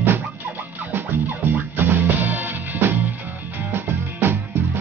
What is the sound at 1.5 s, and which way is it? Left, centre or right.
Music, right.